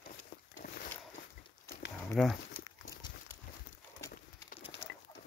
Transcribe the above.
Dobro.